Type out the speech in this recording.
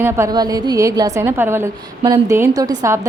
పర్వాలేదు, ఏ గ్లాస్ అయినా పర్వాలేదు. మనం దేనితోటి.